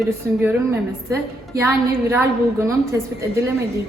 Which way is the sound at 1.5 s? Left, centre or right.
Centre.